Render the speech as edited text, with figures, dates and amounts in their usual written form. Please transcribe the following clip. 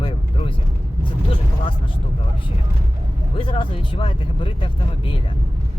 Друзі. Це дуже класна штука вообще. Ви зразу відчуваєте габарити автомобіля.